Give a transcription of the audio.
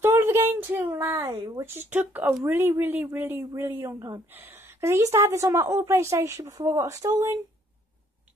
Started the game till now, which just took a really, really, really, really long time. Because I used to have this on my old PlayStation before I got stolen.